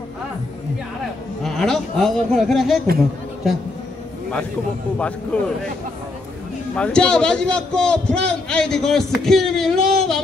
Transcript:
아, 알아? 아, 그래, 그래, 해, 그러면. 자. 마스크 벗고 마스크. 자, 마지막 곡 브라운 아이드 걸스 Kill Bill로.